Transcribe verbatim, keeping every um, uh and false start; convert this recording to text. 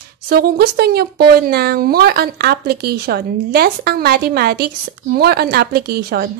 So, kung gusto nyo po ng more on application, less ang mathematics, more on application,